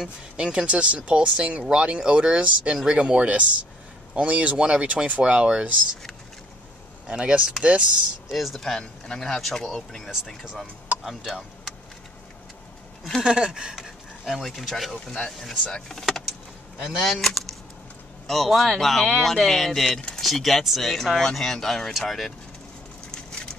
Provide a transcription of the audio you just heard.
Inconsistent pulsing, rotting odors, and rigor mortis. Only use one every 24 hours. And I guess this is the pen, and I'm gonna have trouble opening this thing because I'm dumb. Emily can try to open that in a sec. And then, oh, wow, one-handed. She gets it in one hand. I'm retarded.